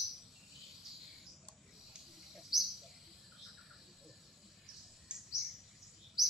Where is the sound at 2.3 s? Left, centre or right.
Centre.